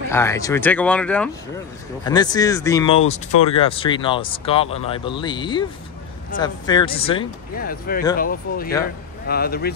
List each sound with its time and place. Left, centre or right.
0.1 s speech: centre; by 9.7 s left